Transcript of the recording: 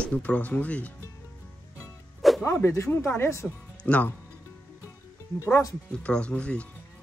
No próximo vídeo. Não, B, deixa eu montar nesse. Não. No próximo? No próximo vídeo.